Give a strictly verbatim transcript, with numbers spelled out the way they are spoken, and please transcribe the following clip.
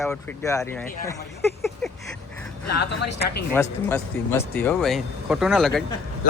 Outfit જો હારી. આ તો મારી સ્ટાર્ટિંગ. મસ્ત, મસ્તી મસ્તી હો ભાઈ, ખોટું ના લગાડ.